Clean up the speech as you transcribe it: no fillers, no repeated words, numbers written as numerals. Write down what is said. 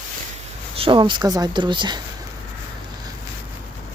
Що вам сказати, друзі?